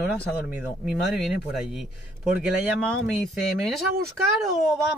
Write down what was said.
Nora se ha dormido. Mi madre viene por allí. Porque la he llamado, me dice, ¿me vienes a buscar o vamos?